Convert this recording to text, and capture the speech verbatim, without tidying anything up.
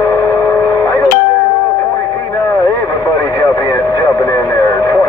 I go twenty feet now, everybody jumping in, jumping in there.